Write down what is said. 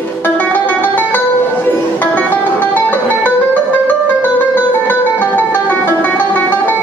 (no speech)